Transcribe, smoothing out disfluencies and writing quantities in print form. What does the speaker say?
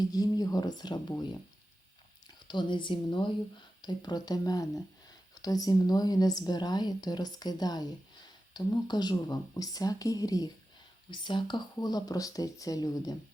Дім його розграбує. Хто не зі мною, той проти мене. Хто зі мною не збирає, той розкидає. Тому кажу вам, усякий гріх, усяка хула проститься людям.